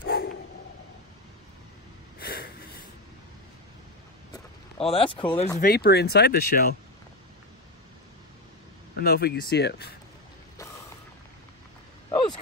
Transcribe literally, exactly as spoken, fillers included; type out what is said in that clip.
Oh, that's cool. There's vapor inside the shell. I don't know if we can see it. That was